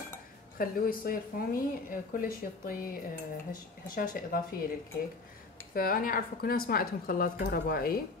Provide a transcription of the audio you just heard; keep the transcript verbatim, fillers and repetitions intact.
خلوه يصير foamy، كلش يعطي هشاشة إضافية للكيك. فأنا أعرف اكو ناس ما عندهم خلاط كهربائي.